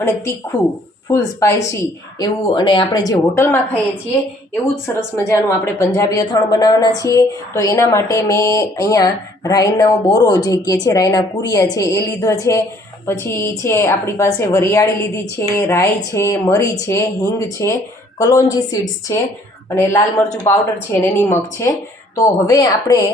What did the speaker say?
અને તીખું, ફૂલ સ્પાઇસી એવું અને આપણે જે હોટલમાં ખાઈએ છીએ એવું જ સરસ મજાનું આપણે પંજાબી અથાણું બનાવવાના છીએ. તો એના માટે મેં અહીંયા રાઈનો બોરો જે કે છે, રાઈના કુરિયા છે એ લીધો છે. પછી છે આપણી પાસે વરિયાળી લીધી છે, રાઈ છે, મરી છે, હિંગ છે, કલોંજી સીડ્સ છે અને લાલ મરચું પાવડર છે અને નિમક છે. તો હવે આપણે